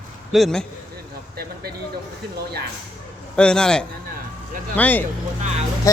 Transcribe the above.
ลื่นไหม ลื่นครับ แต่มันไปดีตรงขึ้นล้อยาง เออ นั่นแหละ นั่นน่ะแล้วก็ ไม่ เกี่ยวคูโบต้ารถ